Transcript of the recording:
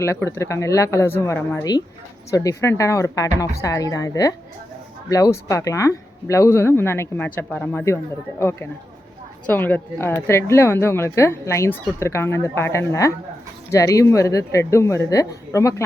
கொடுத்துருக்காங்க, எல்லா கலர்ஸும் வர மாதிரி. ஸோ டிஃப்ரெண்ட்டான ஒரு pattern of saree தான் இது. ப்ளவுஸ் பார்க்கலாம். ப்ளவுஸ் வந்து முந்தானைக்கு மேட்சப் வர மாதிரி வந்துடுது. ஓகேண்ணா. ஸோ உங்களுக்கு த்ரெட்டில் வந்து உங்களுக்கு லைன்ஸ் கொடுத்துருக்காங்க. இந்த பேட்டர்னில் ஜரியும் வருது, த்ரெட்டும் வருது. ரொம்ப.